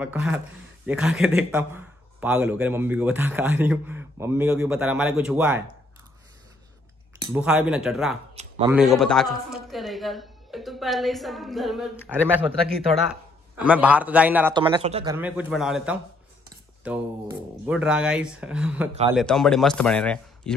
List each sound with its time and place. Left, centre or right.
0.0 s speech: centre
7.3 s speech: centre
8.4 s a sound: centre
8.7 s speech: centre
15.1 s speech: centre